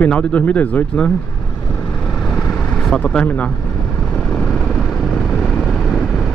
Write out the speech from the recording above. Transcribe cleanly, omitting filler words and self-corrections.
Final de 2018, né? Falta terminar.